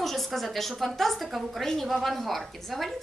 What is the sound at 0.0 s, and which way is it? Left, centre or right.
A woman's voice, centre.